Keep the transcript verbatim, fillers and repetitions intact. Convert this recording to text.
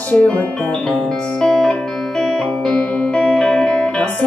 Sure what that means. I'll